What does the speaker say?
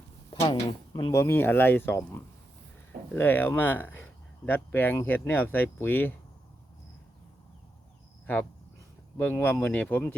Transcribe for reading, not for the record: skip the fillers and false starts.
พังมันบ่มีอะไรซ่อม เลยเอามาดัดแปลงเฮ็ดแนวใส่ปุ๋ย ครับ เบิ่งว่ามื้อนี้ผม